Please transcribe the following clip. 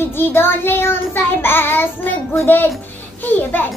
جديدة ولا ينصاحب اسم الجداد. هي بقى.